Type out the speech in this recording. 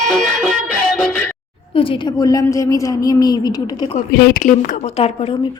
তো যেটা বললাম যে আমি জানি আমি এই ভিডিওটাতে কপিরাইট ক্লেম খাবো, তারপরেও আমি।